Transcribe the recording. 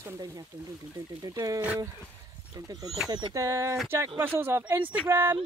One down here. Dun, dun, dun, dun, dun, dun, dun. Dun, dun, dun, dun, dun, dun, dun. Jack Russells of Instagram.